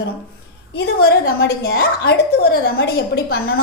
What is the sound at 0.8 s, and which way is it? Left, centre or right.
A woman's voice, left.